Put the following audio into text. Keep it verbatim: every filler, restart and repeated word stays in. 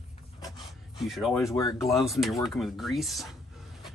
You should always wear gloves when you're working with grease.